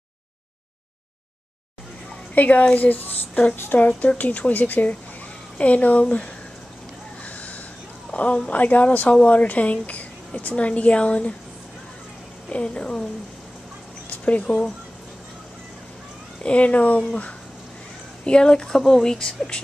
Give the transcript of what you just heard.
Hey guys, it's Darkstar 1326 here, and I got a saltwater tank. It's a 90 gallon, and it's pretty cool. And we got like a couple of weeks actually.